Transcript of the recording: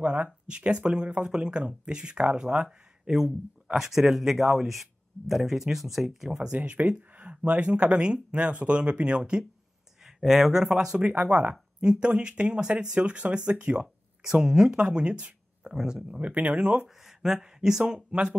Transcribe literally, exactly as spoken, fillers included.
Guará. Esquece polêmica, não fala de polêmica não. Deixa os caras lá. Eu acho que seria legal eles darem um jeito nisso, não sei o que vão fazer a respeito, mas não cabe a mim, né? Eu só tô dando minha opinião aqui. É, eu quero falar sobre a Guará. Então a gente tem uma série de selos que são esses aqui, ó, que são muito mais bonitos, pelo menos na minha opinião de novo, né? E são mais